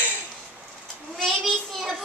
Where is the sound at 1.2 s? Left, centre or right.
Centre.